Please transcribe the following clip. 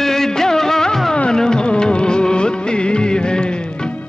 जवान होती है।